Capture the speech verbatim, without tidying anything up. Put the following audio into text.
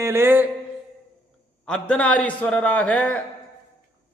மேலே அர்த்தநாரீஸ்வரராக.